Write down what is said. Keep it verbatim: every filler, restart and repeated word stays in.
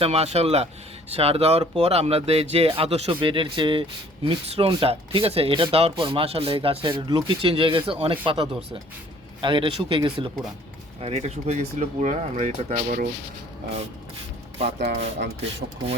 মাশাল্লাহ সার দেওয়ার পর আমাদের যে আদর্শ বেডের যে মিশ্রণটা, ঠিক আছে, এটা দেওয়ার পর মাশাল্লাহ এই গাছের লুকই চেঞ্জ হয়ে গেছে, অনেক পাতা ধরছে। আর এটা শুকিয়ে গেছিলো পুরা। আর এটা শুকিয়ে গেছিলো পুরো, আমরা এটাতে আবারও পাতা আনতে সক্ষম।